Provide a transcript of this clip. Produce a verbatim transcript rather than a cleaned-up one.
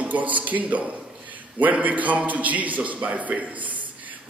God's kingdom when we come to Jesus by faith.